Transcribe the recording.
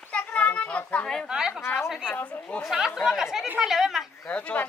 Ai, khong sa se di. Sa su ka se di pha le ma. Ka cho.